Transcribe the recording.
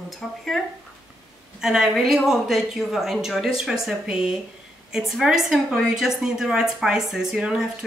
On top here. And I really hope that you will enjoy this recipe. It's very simple, you just need the right spices. You don't have to